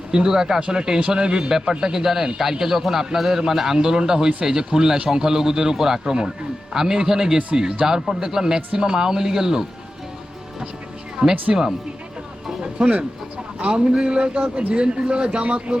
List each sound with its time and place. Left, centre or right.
0.1 s a man's voice: right
1.8 s a man's voice: centre
11.2 s speech: right
12.8 s speech: right